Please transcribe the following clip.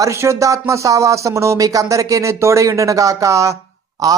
పరిశుద్ధాత్మ సావాసమును మీకందరికీ తోడయుండునుగాక.